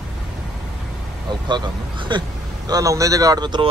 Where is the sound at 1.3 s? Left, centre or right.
Centre.